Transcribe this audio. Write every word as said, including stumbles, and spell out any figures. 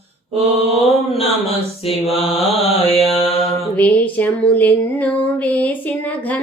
ఓం నమః శివాయ. వేషములెన్నో వేసిన ఘన.